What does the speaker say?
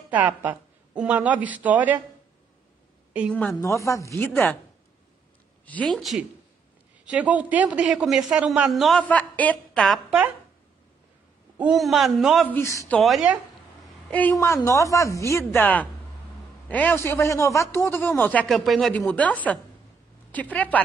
Etapa, uma nova história em uma nova vida. Gente, chegou o tempo de recomeçar uma nova etapa, uma nova história em uma nova vida. É, o Senhor vai renovar tudo, viu, irmão? Se a campanha não é de mudança, te prepara.